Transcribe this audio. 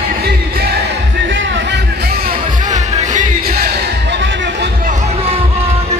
की जय, सियावर रामचंद्र की जय, पवन पुत्र हनुमान।